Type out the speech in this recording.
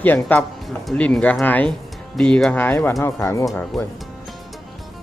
เกลี้ยงตับ ลิ้นก็หาย ดีก็หาย บ้านเฮาขางัวขาควาย